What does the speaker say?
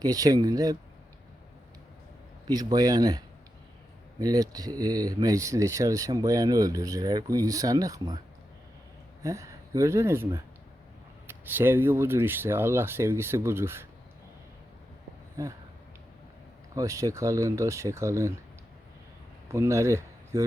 Geçen günde bir bayanı, Millet Meclisi'nde çalışan bayanı öldürdüler. Bu insanlık mı? He? Gördünüz mü? Sevgi budur işte. Allah sevgisi budur. He? Hoşça kalın, dostça kalın. Bunları